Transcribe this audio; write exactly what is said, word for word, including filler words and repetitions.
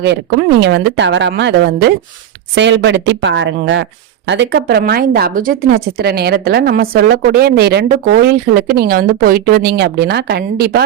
இருக்கும். நீங்க வந்து தவறாம அதை வந்து செயல்படுத்தி பாருங்க. அதுக்கப்புறமா இந்த அபிஜித் நட்சத்திர நேரத்துல நம்ம சொல்லக்கூடிய இந்த இரண்டு கோயில்களுக்கு நீங்க வந்து போயிட்டு வந்தீங்க அப்படின்னா கண்டிப்பா.